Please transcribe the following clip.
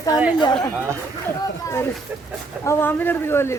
കാണില്ല. ആ പാമ്പിന്റെ അടുത്തേക്ക് പോലെ.